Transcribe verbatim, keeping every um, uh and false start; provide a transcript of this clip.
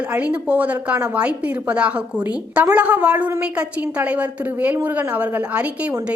அழிந்து போவதற்கான வாய்ப்பு இருப்பதாக கூறி தமிழக வாழ்வுரிமை கட்சியின் தலைவர் திரு வேல்முருகன் அவர்கள் அறிக்கை ஒன்றை.